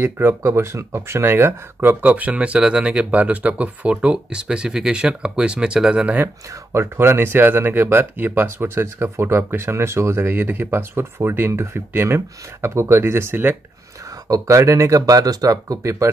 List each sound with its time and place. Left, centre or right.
0.0 s speech: right; by 6.1 s centre
6.1 s speech: right
14.2 s speech: right